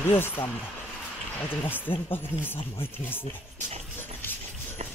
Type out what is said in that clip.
美容師さんも開いてます。電波組さんも開いてますね。